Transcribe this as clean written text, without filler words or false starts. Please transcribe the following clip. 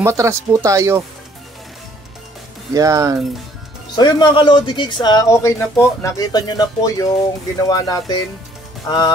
Umatras po tayo. Yan. So yun mga Kalodi Kicks, okay na po. Nakita nyo na po yung ginawa natin.